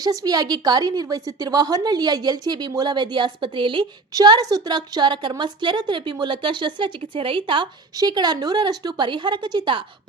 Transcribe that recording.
ಯಶಸ್ವಿಯಾಗಿ ಕಾರ್ಯನಿರ್ವಹಿಸುತ್ತಿರುವ ಹೊನ್ನಳ್ಳಿಯ ಎಲ್ಜೆಬಿ ಮೂಲವ್ಯಾಧಿ ಆಸ್ಪತ್ರೆಯಲ್ಲಿ ಕ್ಷಾರಸೂತ್ರ, ಕ್ಷಾರಕರ್ಮ, ಸ್ಕ್ಲೆರೋಥೆರಪಿ ಮೂಲಕ ಶಸ್ತ್ರಚಿಕಿತ್ಸೆ ರಹಿತ 100% ಪರಿಹಾರ ಖಚಿತ.